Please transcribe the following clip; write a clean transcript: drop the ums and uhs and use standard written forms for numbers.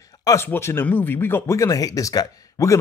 Us watching the movie, we're gonna hate this guy. We're gonna